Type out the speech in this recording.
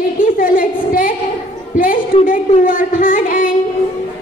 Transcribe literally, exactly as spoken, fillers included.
So let's take pledge today to work hard and.